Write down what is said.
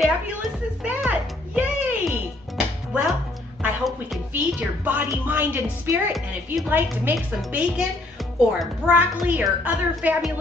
Fabulous is that? Yay! Well, I hope we can feed your body, mind, and spirit. And if you'd like to make some bacon or broccoli or other fabulous